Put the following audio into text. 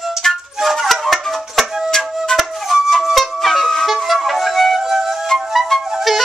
(no speech)